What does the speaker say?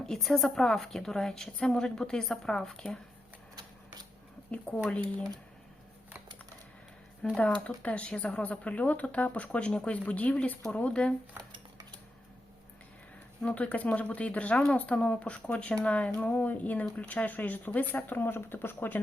І це заправки, до речі, це можуть бути і заправки, і колії. Да, тут теж є загроза прильоту та пошкодження якоїсь будівлі, споруди. Ну, тут якась може бути і державна установа пошкоджена, ну і не виключаю, що і житловий сектор може бути пошкоджений.